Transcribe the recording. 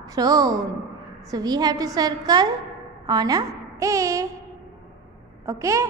Throne. So we have to circle on a A. Okay.